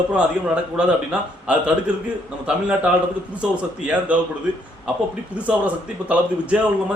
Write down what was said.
அப்புறம் அதிகமாக நடக்கக்கூடாது அப்படின்னா அதை தடுக்கிறதுக்கு நம்ம தமிழ்நாட்டை ஆள்றதுக்கு புதுசாக ஒரு சக்தி ஏன் தேவைப்படுது? அப்போ அப்படி புதுசாக வர சக்தி இப்போ தளபதி விஜய் அவர்கள்.